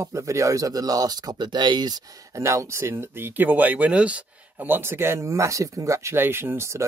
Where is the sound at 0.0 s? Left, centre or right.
Right.